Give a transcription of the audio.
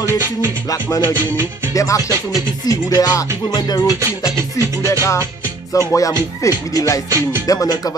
Rating me, black man again. Them actions will make you see who they are. Even when they roll team, I can see through their car. Some boy I move fake with the light skin. Them undercover.